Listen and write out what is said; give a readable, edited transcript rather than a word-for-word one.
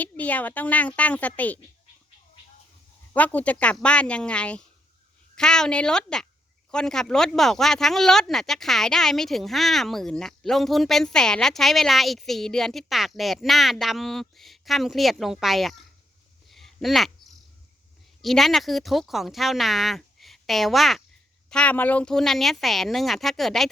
นิดเดียวอะต้องนั่งตั้งสติ ว่ากูจะกลับบ้านยังไง ข้าวในรถอ่ะ คนขับรถบอกว่าทั้งรถน่ะ จะขายได้ไม่ถึง50,000น่ะ ลงทุนเป็นแสนแล้วใช้เวลาอีก4 เดือนที่ตากแดดหน้าดำคร่ำเครียดลงไปอ่ะ นั่นแหละ อีนั้นน่ะคือทุกข์ของชาวนา แต่ว่าถ้ามาลงทุนอันเนี้ย100,000อ่ะ ถ้าเกิดได้